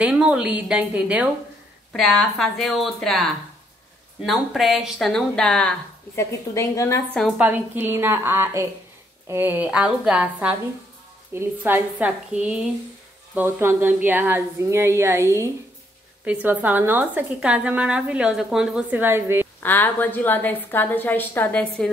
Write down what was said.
Demolida, entendeu? Pra fazer outra. Não presta, não dá. Isso aqui tudo é enganação para o inquilino alugar, sabe? Eles fazem isso aqui, botam uma gambiarrazinha e aí a pessoa fala, nossa, que casa maravilhosa. Quando você vai ver, a água de lá da escada já está descendo.